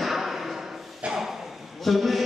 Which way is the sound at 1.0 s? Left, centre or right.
Centre.